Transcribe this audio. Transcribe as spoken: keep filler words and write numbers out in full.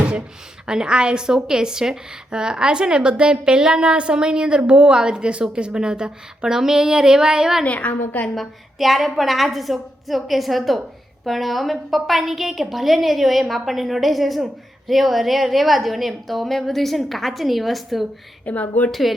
છે. અને આ એક શોકેસ છે. આ છે ને બધા પહેલાંના સમયની અંદર બહુ આવી રીતે શોકેસ બનાવતા, પણ અમે અહીંયા રહેવા આવ્યા ને આ મકાનમાં ત્યારે પણ આ જ શોકેસ હતો. પણ અમે પપ્પાને કહે કે ભલે ને રહ્યો એમ, આપણને નડે છે શું, રેવા રહેવા દો ને એમ. તો અમે બધું છે ને કાચની વસ્તુ એમાં ગોઠવેલી.